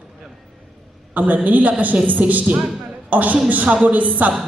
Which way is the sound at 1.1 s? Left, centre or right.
Right.